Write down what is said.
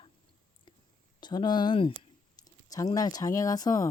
저는 장날 장에 가서.